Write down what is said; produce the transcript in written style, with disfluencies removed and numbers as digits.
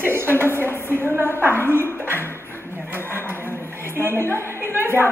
Cuando se hacía una pajita. Mira, Y no.